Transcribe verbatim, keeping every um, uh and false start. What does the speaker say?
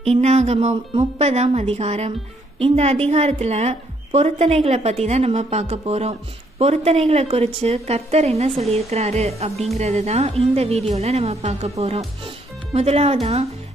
எண்ணாகமம் முப்பதாம் அதிகாரம். இந்த அதிகாரத்தில் பொருத்தனைகளை பற்றி தான் நம்ம பார்க்க போகிறோம். பொருத்தனைகளை குறித்து கர்த்தர் என்ன சொல்லியிருக்கிறாரு அப்படிங்கிறது தான் இந்த வீடியோவில் நம்ம பார்க்க போகிறோம். முதலாவதாக